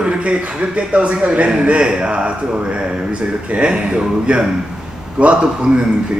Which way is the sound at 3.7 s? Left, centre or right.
Right.